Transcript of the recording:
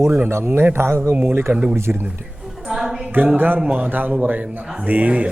മുകളിലുണ്ട്. അന്നേ ടാഗൊക്കെ മുകളിൽ കണ്ടുപിടിച്ചിരുന്നവർ. ഗംഗാർ മാതാ എന്ന് പറയുന്ന ദേവിയാണ്.